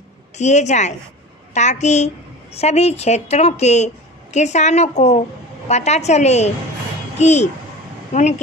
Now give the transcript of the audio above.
किए जाएँ, ताकि सभी क्षेत्रों के किसानों को पता चले कि उनके।